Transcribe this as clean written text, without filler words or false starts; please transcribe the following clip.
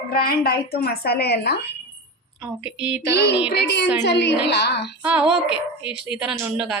Grind ಆಯಿತು ಮಸಾಲೆ ಎಲ್ಲ. ಓಕೆ, ಈ ಥರ ಇಂಗ್ರೀಡಿಯೆಂಟ್ಸ್ ಅಲ್ಲಿ ಇಲ್ಲ. ಹಾಂ, ಓಕೆ, ಇಷ್ಟು ಈ ಥರ ನುಣ್ಣಗೆ.